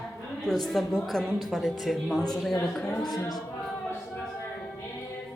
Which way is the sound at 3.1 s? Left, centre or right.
Left.